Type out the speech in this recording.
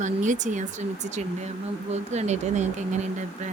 ഭംഗിയിൽ ചെയ്യാൻ ശ്രമിച്ചിട്ടുണ്ട്. അപ്പം വർക്ക് കണ്ടിട്ട് നിങ്ങൾക്ക് എങ്ങനെയുണ്ട് അഭിപ്രായം?